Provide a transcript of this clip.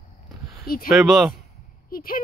He Baby Blow. He